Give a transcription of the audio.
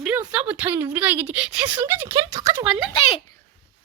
우리랑 싸우면 당연히 우리가 이기지. 새 숨겨진 캐릭터까지 왔는데.